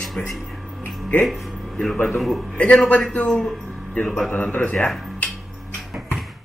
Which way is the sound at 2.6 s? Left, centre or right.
Left.